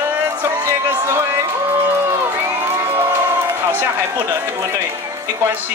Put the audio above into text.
重建个词汇，好像还不能，对不对？没关系。